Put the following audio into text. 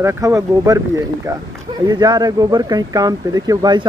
रखा हुआ गोबर भी है इनका। ये जा रहा है गोबर कहीं काम पे। देखिए भाई साहब।